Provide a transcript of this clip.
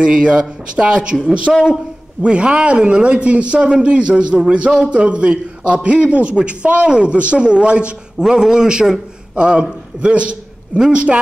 The statute. And so we had in the 1970s, as the result of the upheavals which followed the Civil Rights Revolution, this new statute.